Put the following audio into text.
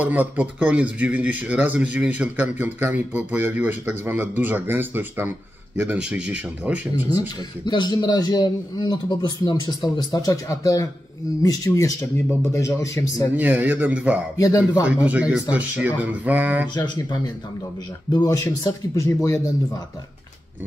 Format pod koniec, razem z 95 pojawiła się tak zwana duża gęstość, tam 1,68 czy coś takiego. W każdym razie, no to po prostu nam przestało wystarczać, a te mieściły jeszcze mniej, bo bodajże 800. Nie, 1,2. 1,2 W tej dużej gęstości 1,2. Że już nie pamiętam dobrze. Były 800, później było 1,2, tak.